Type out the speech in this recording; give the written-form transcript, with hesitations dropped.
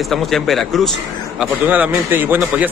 Estamos ya en Veracruz, afortunadamente, y bueno, pues ya.